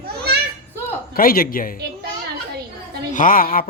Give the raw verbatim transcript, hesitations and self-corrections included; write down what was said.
કઈ જગ્યાએ? એકતા નર્સરીમાં તમે. હા.